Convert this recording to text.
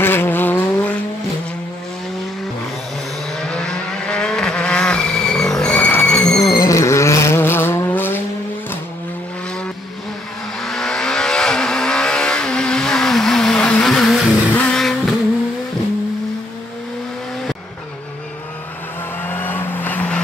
(no speech)